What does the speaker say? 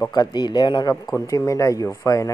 ปกติแล้วนะครับ คนที่ไม่ได้อยู่ไฟนะ